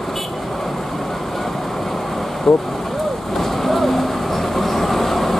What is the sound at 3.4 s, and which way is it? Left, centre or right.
Vehicle, centre.